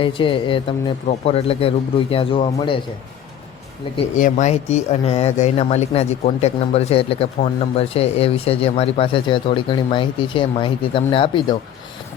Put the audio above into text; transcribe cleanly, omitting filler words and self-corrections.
છે એ તમને પ્રોપર એટલે કે રૂબરૂ ત્યાં જોવા મળે છે. એટલે કે એ માહિતી અને ગાયના માલિકના જે કોન્ટેક નંબર છે, એટલે કે ફોન નંબર છે, એ વિશે જે મારી પાસે છે થોડી ઘણી માહિતી છે, એ માહિતી તમને આપી દઉં.